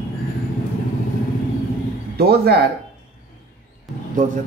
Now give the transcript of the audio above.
Those are